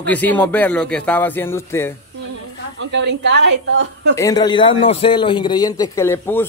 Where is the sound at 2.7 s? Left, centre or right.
Right.